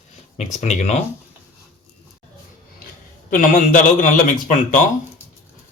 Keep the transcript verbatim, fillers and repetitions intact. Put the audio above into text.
Mix பண்ணிக்கணும். இப்போ நம்ம இந்த அளவுக்கு நல்லா மிக்ஸ் பண்ணிட்டோம்.